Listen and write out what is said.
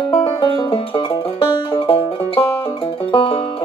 (no speech)